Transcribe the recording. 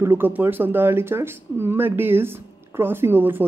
To look upwards on the hourly charts, MACD is crossing over for